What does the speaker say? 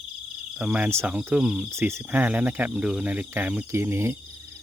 ประมาณ2ทุ่ม45แล้วนะครับ ดูนาฬิกาเมื่อกี้นี้